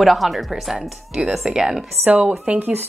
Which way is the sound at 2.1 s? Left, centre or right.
Right.